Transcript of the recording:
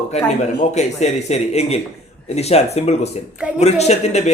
കന്നിമരം. Okay, ശരി ശരി. എങ്കിൽ നിഷാൻ, സിമ്പിൾ ക്വസ്റ്റ്യൻ. വൃക്ഷത്തിന്റെ.